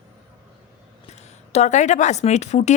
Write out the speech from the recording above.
তরকারিটা 5 মিনিট ফুটিয়ে।